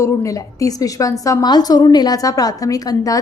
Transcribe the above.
चोरून नेलाय. 30 पिशव्यांचा माल चोरून नेल्याचा प्राथमिक अंदाज.